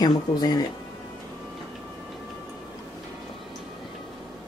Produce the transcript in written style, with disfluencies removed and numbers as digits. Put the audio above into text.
Chemicals in it.